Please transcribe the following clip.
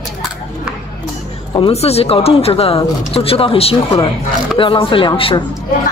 我们自己搞种植的都知道很辛苦的，不要浪费粮食。